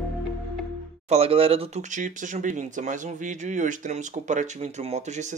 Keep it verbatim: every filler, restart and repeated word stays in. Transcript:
Fala, galera do TukTips, sejam bem-vindos a mais um vídeo e hoje teremos um comparativo entre o Moto G.